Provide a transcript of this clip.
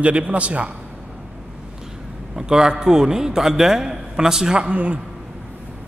Jadi penasihat. Maka aku ni Tok Ade penasihatmu ni.